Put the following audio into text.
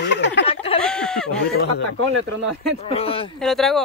Patacón le tronó adentro. Se lo tragó.